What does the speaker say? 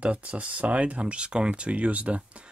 That aside, I'm just going to use the